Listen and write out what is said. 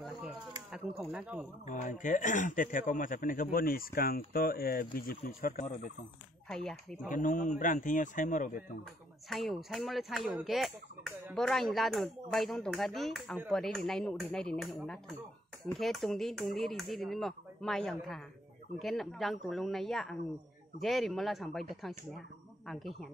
Khe akung thong na khe. Hingkhe te the kau ma sa phini khe boni skang to BJP sorkar rao de tong? Phai ya. Hingkhe nung brang thing yo saimo rao de tong? Sai ou, saimo le sai ou, hingkhe boro aini la no bai tong tong kha di, ang pore rinai, nuh rinai, rinai hing ong na khe. Hingkhe tong di, tong di, ri di, ri di mo mai yang tha. Hingkhe jang tong long nai ya, ang je rimo la sang bai do thanng si na, ang khe hing ya.